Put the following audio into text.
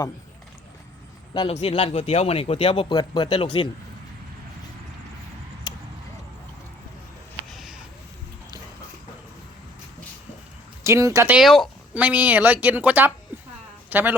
ร้านลูกชิ้นร้านก๋วยเตี๋ยวมื้อนี้ก๋วยเตี๋ยวบ่เปิดเปิดแต่ลูกชิ้น กินกระเตียวไม่มีเลยกินก๋วยจั๊บ ใช่ไหม?